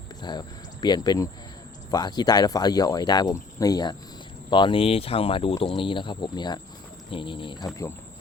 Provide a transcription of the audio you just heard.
เปลี่ยนเป็น ฝาขี้ใต้และฝาเหยื่ออ่อยได้ผมนี่ฮะ ตอนนี้ช่างมาดูตรงนี้นะครับผมนี่ฮะ นี่นี่นี่ท่านผู้ชม